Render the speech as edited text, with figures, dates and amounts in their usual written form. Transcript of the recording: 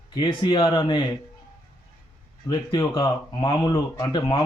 కేసీఆర్ అనే వ్యక్తి ఒక మామూలు